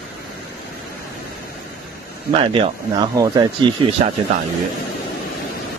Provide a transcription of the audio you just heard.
卖掉，然后再继续下去打鱼。